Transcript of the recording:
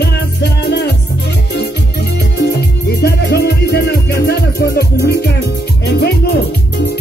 Casadas. ¿Y sabe cómo dicen las casadas cuando publican en Facebook?